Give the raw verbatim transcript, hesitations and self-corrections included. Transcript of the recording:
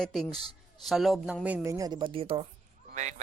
Settings sa loob ng main menu, di ba dito? Main.